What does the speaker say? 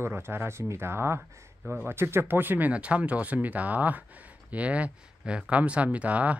잘 하십니다. 직접 보시면 참 좋습니다. 예, 감사합니다.